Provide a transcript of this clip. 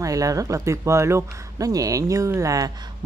Này là rất là tuyệt vời luôn, nó nhẹ như là.